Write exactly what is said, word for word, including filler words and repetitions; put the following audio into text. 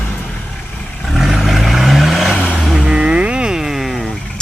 อื้อหือ